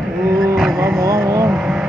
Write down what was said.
Vamos, vamos, vamos.